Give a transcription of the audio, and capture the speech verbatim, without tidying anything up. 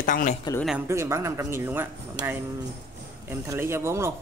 Tông này, cái lưỡi này hôm trước em bán năm trăm nghìn luôn á, hôm nay em, em thanh lý giá vốn luôn.